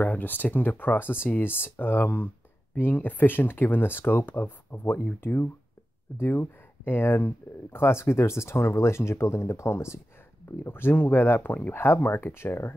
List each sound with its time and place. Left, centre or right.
0.0 s speech: left